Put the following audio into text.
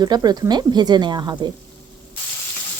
আলুটা প্রথমে ভেজে নেওয়া হবে।